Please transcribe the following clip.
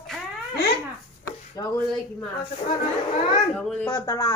จองไว้เลยขี้มา เอาสักก้อนเอาสักก้อน จองไว้เลย เปิดตลาด